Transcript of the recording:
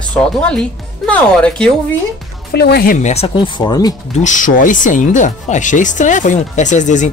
Só do Ali. Na hora que eu vi, falei, ué, remessa conforme? Do Choice ainda? Achei estranho. Foi um SSDzinho.